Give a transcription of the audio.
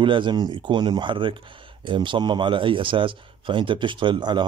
لازم يكون المحرك مصمم على اي أساس، فانت بتشتغل على.